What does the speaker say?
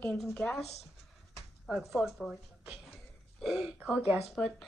Getting some gas. Like Ford called gas, but.